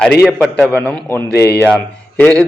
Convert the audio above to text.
அறியப்பட்டவனும் ஒன்றேயாம்.